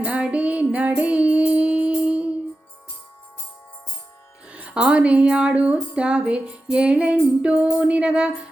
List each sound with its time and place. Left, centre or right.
0.0 s music: centre
4.4 s speech: centre